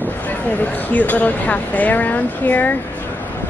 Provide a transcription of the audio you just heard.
They have a cute little cafe around here.